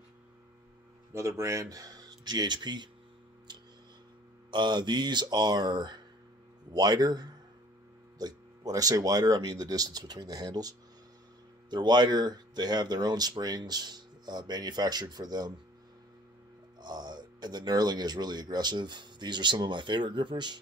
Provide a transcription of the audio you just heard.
Another brand, GHP. These are wider. Like, when I say wider, I mean the distance between the handles. They're wider. They have their own springs manufactured for them. And the knurling is really aggressive. These are some of my favorite grippers.